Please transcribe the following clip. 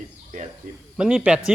80 มันมี 80